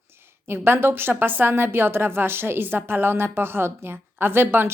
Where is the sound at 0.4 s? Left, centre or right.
Right.